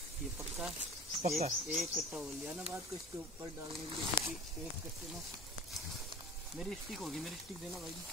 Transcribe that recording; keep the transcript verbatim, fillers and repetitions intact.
ये पक्का पक्का। एक, एक कट्टा हो लिया ना बात को इसके ऊपर डालने के लिए, क्योंकि एक कट्टे ना मेरी स्टिक होगी, मेरी स्टिक देना भाई।